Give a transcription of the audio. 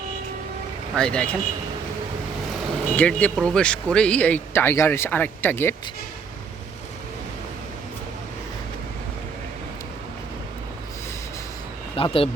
এই দেখেন, গেট দিয়ে প্রবেশ করেই এই টাইগারের আরেকটা গেট। রাতের।